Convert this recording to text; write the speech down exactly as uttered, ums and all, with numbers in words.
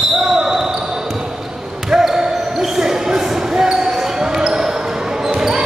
Hey, listen, listen, Kansas.